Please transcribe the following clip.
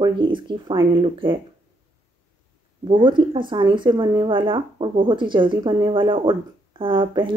और ये इसकी फाइनल लुक है। बहुत ही आसानी से बनने वाला और बहुत ही जल्दी बनने वाला और पहनने।